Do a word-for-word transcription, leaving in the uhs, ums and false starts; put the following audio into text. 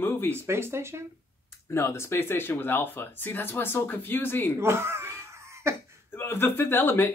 Movie. Space Station? No, the space station was Alpha. See, that's why it's so confusing. The Fifth Element.